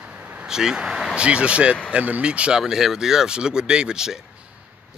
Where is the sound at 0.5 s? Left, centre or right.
Centre.